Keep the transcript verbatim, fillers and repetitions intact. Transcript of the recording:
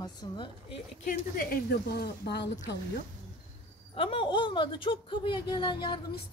E, kendi de evde bağ- bağlı kalıyor. Ama olmadı. Çok kapıya gelen yardım.